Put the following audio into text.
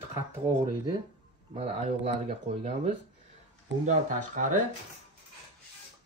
Qattiq og'riydi. Mana oyoqlariga qo'yganmiz. Bundan tashqari.